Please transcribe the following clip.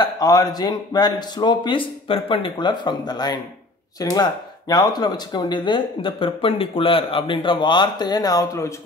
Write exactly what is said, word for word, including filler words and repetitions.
Origin where its slope is perpendicular from the line. சரிங்களா? ஞாபகத்தில் வச்சுக்க வேண்டியது இந்த பெர்பெண்டிகுலர் அப்படின்ற வார்த்தையை ஞாபகத்தில் வச்சுக்கோ.